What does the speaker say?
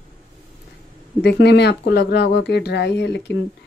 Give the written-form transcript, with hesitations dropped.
देखने में आपको लग रहा होगा कि ड्राई है, लेकिन